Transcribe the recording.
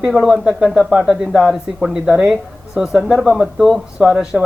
ಅಂತಕ್ಕಂಥ ಪಾಠದಿಂದ ಆರಿಸಿಕೊಂಡಿದ್ದಾರೆ. ಸೊ ಸಂದರ್ಭ ಮತ್ತು ಸ್ವಾರಸ್ಯ.